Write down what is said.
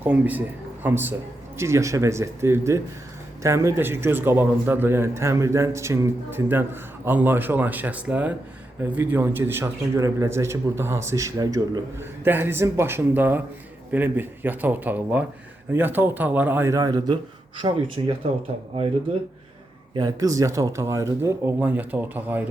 Kombisi hamısı gir yaşa vəziyyətdə evdir. Təmir də ki, göz qabağındadır. Yəni təmirdən, tikintidən anlayışı olan şəxslər videonun gedişatını görə biləcək ki, burada hansı işlər görülür. Dəhlizin başında belə bir yataq otağı var. Yəni, yataq otaqları ayrı-ayrıdır. Uşaq üçün yataq otağı ayrıdır. Yəni qız yataq otağı ayrıdır, oğlan yataq otağı ayrıdır.